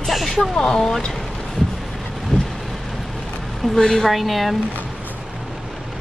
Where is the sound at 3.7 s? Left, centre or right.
Centre.